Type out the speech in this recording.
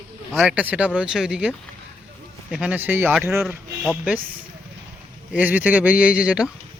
আর একটা সেট রয়েছে ওইদিকে, এখানে সেই 18-র pop base SB থেকে বেরিয়ে যেটা।